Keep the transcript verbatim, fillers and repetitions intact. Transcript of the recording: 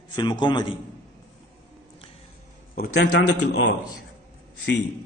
في المقاومة دي، وبالتالي انت عندك ال I في.